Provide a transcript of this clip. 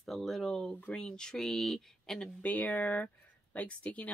The little green tree and the bear like sticking